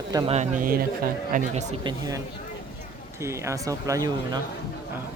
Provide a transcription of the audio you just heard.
ประมาณนี้นะคะ อันนี้ก็สิเป็นเฮือนที่เอาศพเราอยู่เนาะ